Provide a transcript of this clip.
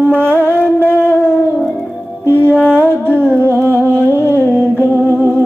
याद आएगा।